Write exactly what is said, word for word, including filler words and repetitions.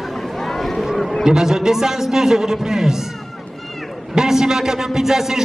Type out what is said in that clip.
L'évasion d'essence, deux euros de plus. Bellissima camion pizza Saint.